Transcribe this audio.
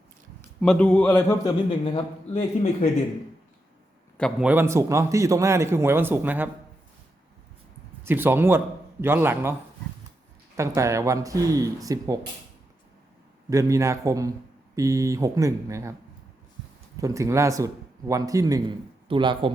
มาดูอะไรเพิ่มเติมนิดนึงนะครับ เลขที่ไม่เคยเด่น กับหวยวันศุกร์เนาะที่อยู่ตรงหน้านี่คือหวยวันศุกร์นะครับ12งวดย้อนหลังเนาะ ตั้งแต่วันที่ 16 เดือนมีนาคมปี 61 นะครับ จนถึงล่าสุดวันที่ 1 ตุลาคม